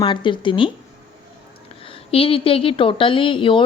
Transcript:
ಮಾಡ್ತಿರ್ತೀನಿ. ಈ ರೀತಿಯಾಗಿ ಟೋಟಲಿ 7.